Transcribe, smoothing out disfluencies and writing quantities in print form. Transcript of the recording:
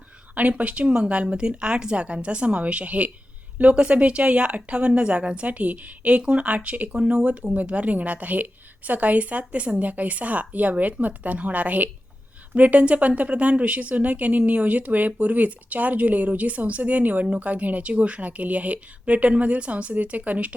आणि पश्चिम बंगालमधील 8 जागांचा समावेश आहे. लोकसभेच्या या 58 जागांसाठी एकूण 889 उमेदवार रिंगणात आहे. सकाळी 7 ते संध्याकाळी 6 या वेळेत मतदान होणार आहे. ब्रिटनचे पंतप्रधान ऋषी सुनक यांनी नियोजित वेळेपूर्वीच 4 जुलै रोजी संसदीय निवडणुका घेण्याची घोषणा केली आहे. ब्रिटनमधील संसदेचे कनिष्ठ.